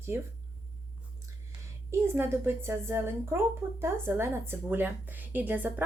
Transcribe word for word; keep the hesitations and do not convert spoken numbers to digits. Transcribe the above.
І знадобиться зелень кропу та зелена цибуля. І для заправки.